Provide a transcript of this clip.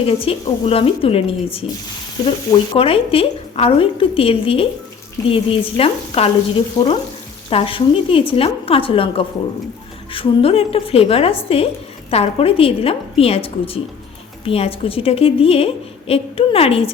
গেছে, ওগুলো আমি তুলে নিয়েছি। এবার ওই কড়াইতে আরও একটু তেল দিয়ে দিয়েছিলাম কালো জিরে ফোড়ন, তার সঙ্গে দিয়েছিলাম কাঁচা লঙ্কা ফোড়ন। সুন্দর একটা ফ্লেভার আসতে তারপরে দিয়ে দিলাম পেঁয়াজ কুচি। পেঁয়াজ কুচিটাকে দিয়ে একটু নাড়িয়ে।